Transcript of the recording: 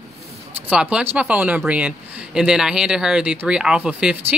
So I punched my phone number in, and then I handed her the 3 off of 15.